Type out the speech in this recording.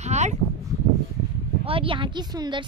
पहाड़ और यहाँ की सुंदर।